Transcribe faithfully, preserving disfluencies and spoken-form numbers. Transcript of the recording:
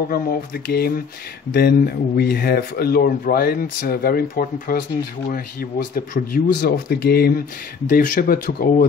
Programmer of the game. Then we have Lauren Bryant, a very important person, who he was the producer of the game. Dave Shepard took over.